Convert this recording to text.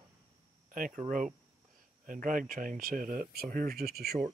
anchor rope and drag chain set up. So here's just a short